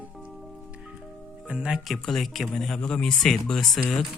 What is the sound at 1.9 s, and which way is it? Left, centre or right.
A man's voice, centre.